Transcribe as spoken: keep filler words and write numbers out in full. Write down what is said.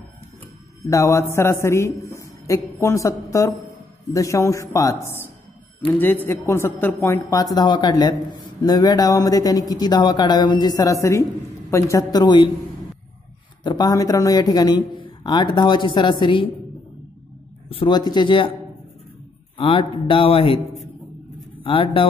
डावात सरासरी एकोणसत्तर दशांश पाच म्हणजेच एकोणसत्तर पॉईंट पाच धावा काढल्यात. नवव्या डावामध्ये त्यांनी किती धावा काढाव्या म्हणजे सरासरी पंच्याहत्तर होईल. तर पहा मित्रांनो, या ठिकाणी आठ धावाची सरासरी, सुरुवातीचे जे आठ डाव आहेत, आठ डाव.